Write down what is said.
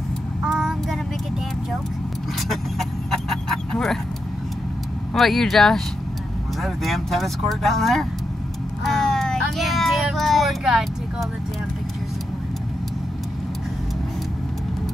I'm gonna make a damn joke. What about you, Josh? Was that a damn tennis court down there? I'm your damn tour guide. Take all the damn pictures you want.